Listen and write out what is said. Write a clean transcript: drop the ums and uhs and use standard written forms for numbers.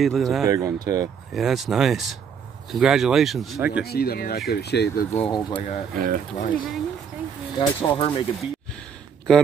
Look at that. It's a big one too. Yeah, that's nice. Congratulations. Thank you. See them in that good a shape, those blowholes like that. Yeah. Nice. Thank you. Yeah, I saw her make a beat. Got